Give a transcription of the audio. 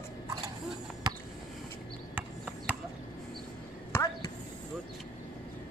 Good.